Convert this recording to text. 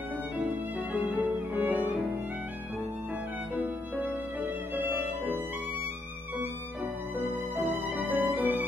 (no speech)